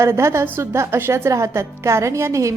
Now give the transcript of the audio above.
अर्धा तास सुद्धा अशाच राहतात, कारण या नेहमी.